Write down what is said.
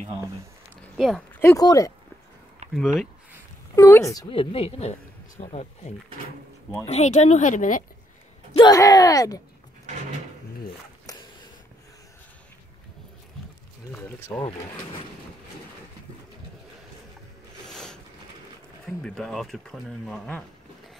Harvey. Yeah. Who caught it? Right. Nice. Yeah, it's weird meat, isn't it? It's not like pink. White. Hey, turn your head a minute. The head! Yeah. Yeah, it looks horrible. I think it'd be better off just putting it in like that.